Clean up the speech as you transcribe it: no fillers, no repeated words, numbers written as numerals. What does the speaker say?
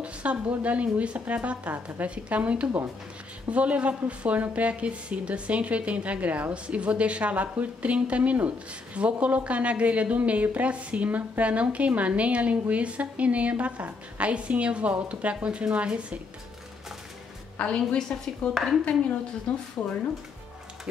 Sabor da linguiça para a batata, vai ficar muito bom. Vou levar para o forno pré-aquecido a 180 graus e vou deixar lá por 30 minutos. Vou colocar na grelha do meio para cima para não queimar nem a linguiça e nem a batata. Aí sim eu volto para continuar a receita. A linguiça ficou 30 minutos no forno.